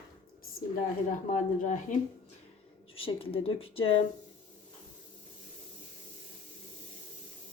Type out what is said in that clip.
Bismillahirrahmanirrahim. Şu şekilde dökeceğim.